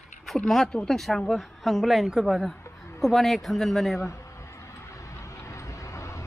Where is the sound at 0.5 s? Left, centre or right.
Centre.